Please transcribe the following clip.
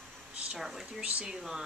Start with your C line.